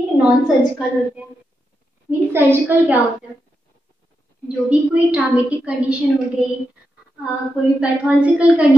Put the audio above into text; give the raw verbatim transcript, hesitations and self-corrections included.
Non surgical होते हैं। Mean surgical क्या होता है, जो भी कोई ट्रामेटिक कंडीशन हो गई, आ, कोई भी पैथोलॉजिकल कंडीशन।